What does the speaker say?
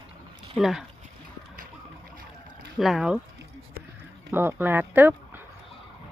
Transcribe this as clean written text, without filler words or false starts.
นะ หนาว หมอกหนาตึ๊บ